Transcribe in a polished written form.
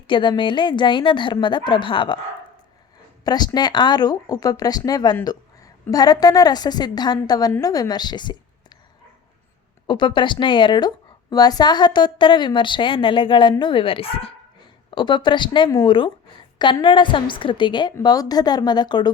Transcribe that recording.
ಸಾಹಿತ್ಯದ ಮೇಲೆ ಜೈನ ಧರ್ಮದ ಪ್ರಭಾವ. ಪ್ರಶ್ನೆ 6, ಉಪಪ್ರಶ್ನೆ 1, ಭರತನ ರಸಸಿದ್ಧಾಂತವನ್ನು ವಿಮರ್ಶಿಸಿ. ಉಪಪ್ರಶ್ನೆ 2, ವಸಾಹತೋತ್ತರ ವಿಮರ್ಶೆಯ ನೆಲೆಗಳನ್ನು ವಿವರಿಸಿ. ಉಪಪ್ರಶ್ನೆ 3, ಕನ್ನಡ ಸಂಸ್ಕೃತಿಗೆ ಬೌದ್ಧ ಧರ್ಮದ ಕೊಡುಗೆ.